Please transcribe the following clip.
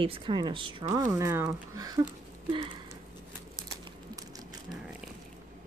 Tape's kind of strong now. All right.